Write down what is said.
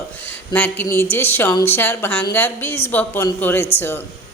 নাকি নিজের সংসার ভাঙ্গার বীজ বপন করেছ?